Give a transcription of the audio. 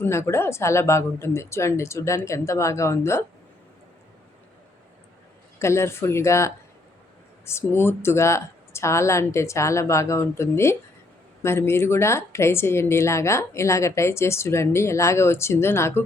కూడా చాలా బాగుంటుంది. చూడండి, చూడ్డానికి ఎంత బాగా ఉందో, కలర్ఫుల్గా, స్మూత్గా, చాలా అంటే చాలా బాగా ఉంటుంది. మరి మీరు కూడా ట్రై చేయండి. ఇలాగ ట్రై చేసి చూడండి, ఎలాగ వచ్చిందో నాకు.